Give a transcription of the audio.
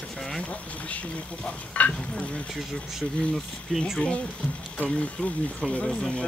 Czekaj. No, żebyś się nie poparzył. Powiem ci, że przy -5 to mi próbnik cholera zamarzł.